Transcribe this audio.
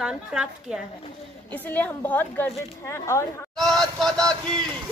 प्राप्त किया है, इसलिए हम बहुत गर्वित हैं। और भारत माता की।